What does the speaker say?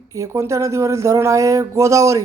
हे कोणत्या नदीवरील धरण आहे? गोदावरी.